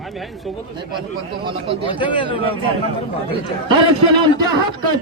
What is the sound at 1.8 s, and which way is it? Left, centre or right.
Speech, centre.